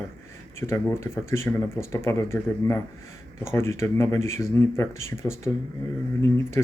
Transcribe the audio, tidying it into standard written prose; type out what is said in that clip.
Gdzie te burty faktycznie będą prostopadłe do tego dna dochodzić, to dno będzie się z nimi praktycznie prosto w linii, w tej